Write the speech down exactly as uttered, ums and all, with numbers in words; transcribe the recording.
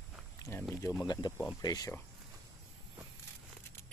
Yan, medyo maganda po ang presyo.